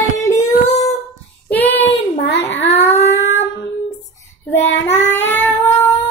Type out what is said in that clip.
You in my arms when I am.